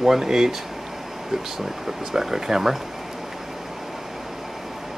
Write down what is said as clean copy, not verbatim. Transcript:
18, oops, let me put this back on camera.